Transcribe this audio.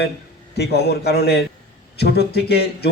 ঠিক অমর কাননের ছোটোর থেকে।